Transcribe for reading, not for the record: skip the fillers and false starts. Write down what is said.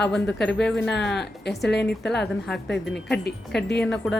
ಆ ಒಂದು ಕರಿಬೇವಿನ ಎಸಳೇನಿತ್ತಲ್ಲ ಅದನ್ನು ಹಾಕ್ತಾಯಿದ್ದೀನಿ. ಕಡ್ಡಿಯನ್ನು ಕೂಡ.